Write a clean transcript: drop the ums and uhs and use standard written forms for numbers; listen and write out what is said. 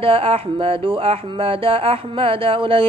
Ahmadu, Ahmada, Ahmada. Ulangi.